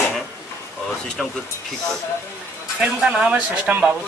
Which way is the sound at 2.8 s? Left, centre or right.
Centre.